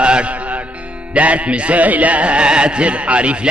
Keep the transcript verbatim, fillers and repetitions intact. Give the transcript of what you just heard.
Dert mi söyletir arifler?